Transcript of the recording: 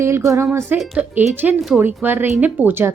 તેલ ગરમ હશે તો એ છે ને થોડીક વાર રહીને પોચા.